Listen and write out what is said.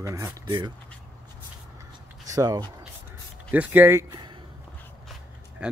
We're gonna have to do. So this gate and